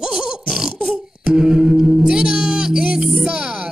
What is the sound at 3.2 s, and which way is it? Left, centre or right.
Music, right.